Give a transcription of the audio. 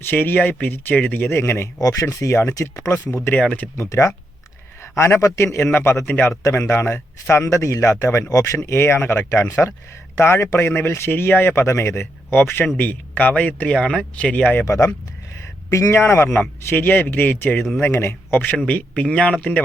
ശരിയായി പിരിച്ചെഴുതിയത് എങ്ങനെ? Option C ആണ്, ചിത് പ്ലസ് മുദ്രയാണ് ചിത് മുദ്ര. അനപത്യൻ എന്ന പദത്തിന്റെ അർത്ഥം എന്താണ്? സന്തതിയില്ലാത്തവൻ. ഓപ്ഷൻ എ ആണ് കറക്റ്റ് ആൻസർ. താഴെ പറയുന്നവയിൽ ശരിയായ പദമേത്? ഓപ്ഷൻ ഡി കവയിത്രിയാണ് ശരിയായ പദം. പിഞ്ഞാണവർണ്ണം ശരിയായി വിഗ്രഹിച്ച് എഴുതുന്നത് എങ്ങനെ? Option B പിഞ്ഞാണത്തിന്റെ.